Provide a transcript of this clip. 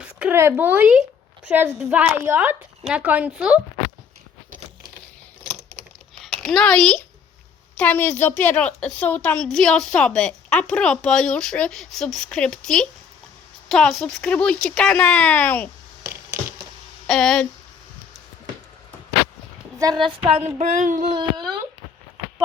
Subskrybuj przez 2J na końcu. No i tam jest dopiero, są tam dwie osoby. A propos już subskrypcji, to subskrybujcie kanał. Zaraz pan.